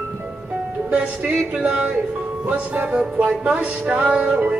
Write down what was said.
Domestic life was never quite my style.